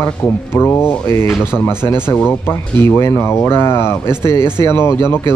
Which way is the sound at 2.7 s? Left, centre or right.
Left.